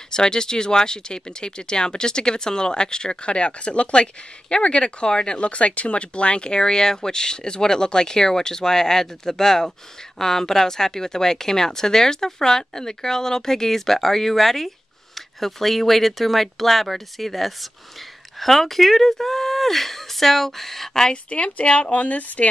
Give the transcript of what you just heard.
So I just used washi tape and taped it down, but just to give it some little extra cutout, because it looked like, you ever get a card and it looks like too much blank area, which is what it looked like here, which is why I added the bow. But I was happy with the way it came out. So there's the front and the girl little piggies, but are you ready? Hopefully you waited through my blabber to see this. How cute is that? So I stamped out on this stamp.